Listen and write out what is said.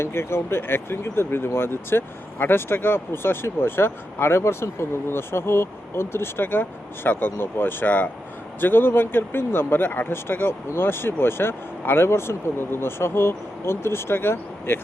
Bank অ্যাকাউন্টে এক রিঙ্গিতের বিনিময়ে দিচ্ছে 28 টাকা 85 পয়সা, 2.5% প্রণোদনা সহ 29 টাকা 57 পয়সা। যে কোনো ব্যাংকের পিন নাম্বারে 28 টাকা 79 পয়সা, 2.5% প্রণোদনা সহ 29 টাকা।